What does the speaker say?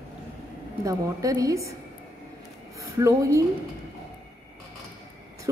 The water is flowing.